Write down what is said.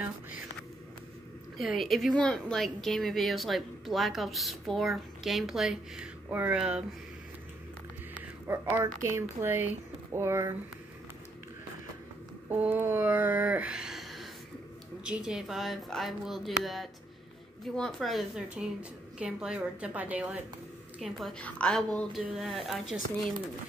Okay, if you want like gaming videos like Black Ops 4 gameplay or Ark gameplay or GTA 5, I will do that. If you want Friday the 13th gameplay or Dead by Daylight gameplay, I will do that. I just need